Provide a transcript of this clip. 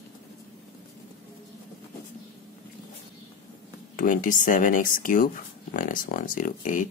27x cube minus 108.